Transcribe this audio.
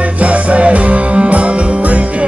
Just say, mother.